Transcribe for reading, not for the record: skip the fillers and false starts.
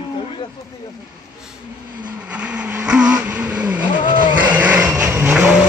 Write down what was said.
Il a sauté, il a sauté.